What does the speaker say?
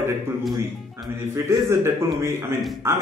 Deadpool movie. I mean, if it is a Deadpool movie, I mean, I'm